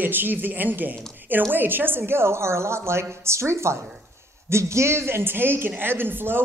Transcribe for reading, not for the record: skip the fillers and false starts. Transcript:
Achieve the end game. In a way, chess and Go are a lot like Street Fighter. The give and take and ebb and flow.